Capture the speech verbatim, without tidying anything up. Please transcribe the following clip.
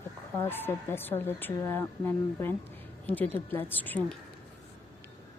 Across the basolateral membrane into the bloodstream.